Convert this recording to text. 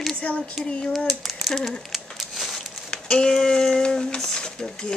This Hello Kitty, look. And you'll get